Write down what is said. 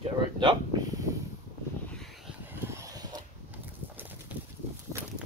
Get her opened up.